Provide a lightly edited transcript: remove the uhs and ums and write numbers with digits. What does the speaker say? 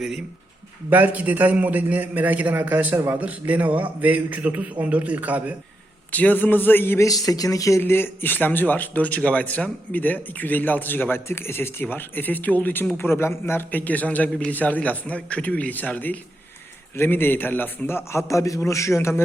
Vereyim. Belki detay modelini merak eden arkadaşlar vardır. Lenovo V330 14 IKB. Cihazımızda i5 8250 işlemci var. 4 GB RAM, bir de 256 GB'lık SSD var. SSD olduğu için bu problemler pek yaşanacak bir bilgisayar değil aslında. Kötü bir bilgisayar değil. RAM'i de yeterli aslında. Hatta biz bunu şu yöntemle